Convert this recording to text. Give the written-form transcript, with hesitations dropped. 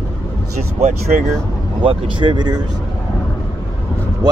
It's just what triggered and what contributors, what.